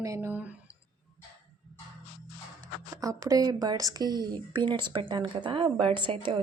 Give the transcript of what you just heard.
నేను అప్పుడే బర్డ్స్కి పీనట్స్ పెట్టాను కదా, బర్డ్స్ అయితే.